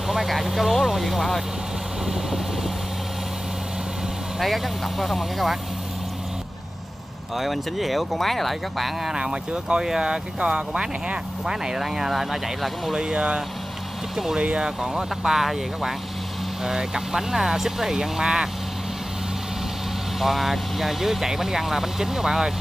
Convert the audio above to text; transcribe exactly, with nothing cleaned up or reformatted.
Có máy cày xuống cháu lúa luôn gì các bạn ơi. Đây các dân tộc không mà nghe các bạn. Rồi mình xin giới thiệu con máy này lại các bạn nào mà chưa coi cái con máy này ha. Con máy này đang là chạy là cái mô ly, chích cái mô ly còn có tắc ba hay gì các bạn. Rồi cặp bánh xích thì găng ma. Còn dưới chạy bánh răng là bánh chín các bạn ơi.